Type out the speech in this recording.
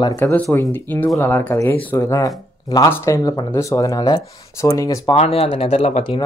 இருக்காது. ஸோ இதுவும் நல்லா இருக்காது கைஸ். ஸோ இதான் லாஸ்ட் டைமில் பண்ணது. ஸோ அதனால் ஸோ நீங்கள் ஸ்பானு அந்த நெதரில் பார்த்தீங்கன்னா.